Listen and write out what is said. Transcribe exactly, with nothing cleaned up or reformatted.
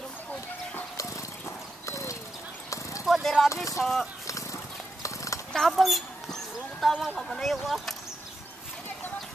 Ko dirabi sa Tabang. Tabang ka palayo ko.